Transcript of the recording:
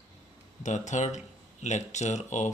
The third lecture of